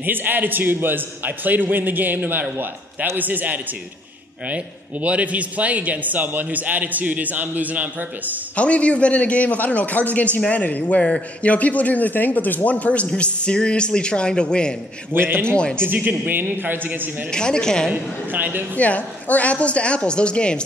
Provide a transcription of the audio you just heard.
His attitude was, I play to win the game no matter what. That was his attitude, right? Well, what if he's playing against someone whose attitude is, I'm losing on purpose? How many of you have been in a game of, I don't know, Cards Against Humanity, where, you know, people are doing their thing, but there's one person who's seriously trying to win with the points? Because you can win Cards Against Humanity? Kind of can. Kind of? Yeah. Or Apples to Apples, those games.